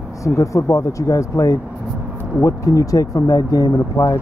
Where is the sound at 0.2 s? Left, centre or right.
Left.